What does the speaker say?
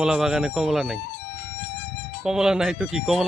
কমলা বাগানে কমলা নাই, কমলা নাই তো কি কমলা।